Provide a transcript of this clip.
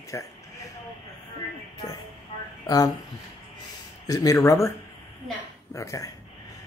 Okay. Okay. Is it made of rubber? No. Okay.